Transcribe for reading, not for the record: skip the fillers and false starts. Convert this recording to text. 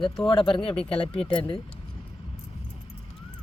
தோடை பாருங்க எப்படி கிளப்பிட்டேன்னு.